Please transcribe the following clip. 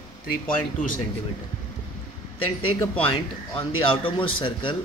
3.2 centimeter. Then take a point on the outermost circle.